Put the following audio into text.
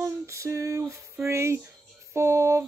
1, 2, 3, 4.